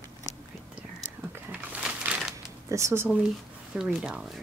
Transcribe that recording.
Right there. Okay. This was only $3.